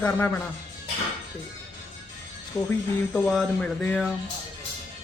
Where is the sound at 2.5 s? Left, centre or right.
Centre.